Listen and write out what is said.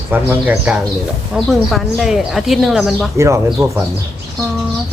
ฝันมันกลางๆ นี่แหละ อ๋อ เพิ่งฝันได้อาทิตย์หนึ่งแล้วแม่นบ่ อีน้องเป็นผู้ฝันนะ อ๋อ